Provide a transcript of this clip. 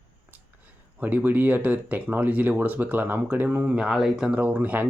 ಹೊಡಿ ಬಡಿ ಅಟ್ ಟೆಕ್ನಾಲಜಿಲೇ ಓಡಿಸ್ಬೇಕಲ್ಲ. ನಮ್ಮ ಕಡೆಯೂ ಮ್ಯಾಲ ಐತಂದ್ರೆ ಅವ್ರನ್ನ ಹೆಂಗೆ.